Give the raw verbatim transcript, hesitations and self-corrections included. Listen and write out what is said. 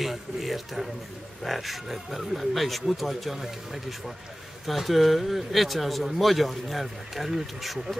Értelmű vers lett belőle, be is mutatja, nekem meg is van. Tehát egyszer az a magyar nyelvre került, az sokkal.